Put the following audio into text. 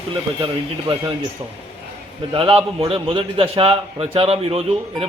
ప్రచారం, ఇంటింటి ప్రచారం చేస్తాం. దాదాపు మొదటి దశ ప్రచారం ఈరోజు.